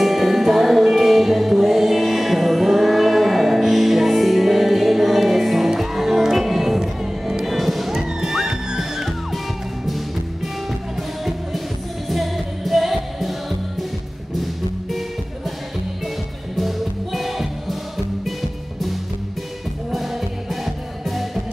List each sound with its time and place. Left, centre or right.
0.0 s music: centre
12.1 s music: centre
16.5 s music: centre
19.9 s music: centre